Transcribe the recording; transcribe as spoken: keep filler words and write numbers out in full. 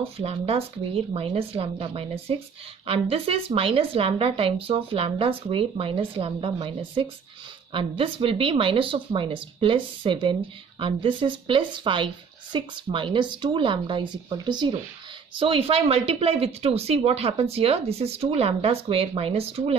Lambda square minus lambda minus six, and this is minus lambda times of lambda square minus lambda minus six, and this will be minus of minus plus seven, and this is plus five, six minus two lambda is equal to zero. So if I multiply with two, see what happens here. This is two lambda square minus two